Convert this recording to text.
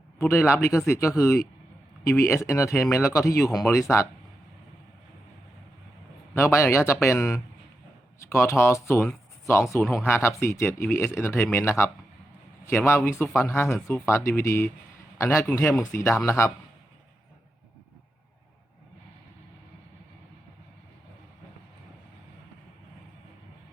ผู้ได้รับลิขสิทธิ์ก็คือ EVS Entertainment แล้วก็ที่อยู่ของบริษัท แล้วใบอนุญาตจะเป็นกท02065/47 EVS Entertainment นะครับ เขียนว่าวิ่งสู้ฟัน5เหินสู้ฟัด DVD อนุญาตกรุงเทพหมึกสีดำนะครับ